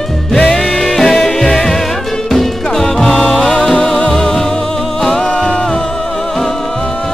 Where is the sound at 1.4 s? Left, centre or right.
Centre.